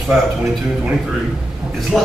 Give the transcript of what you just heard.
5, 22 and 23 is live.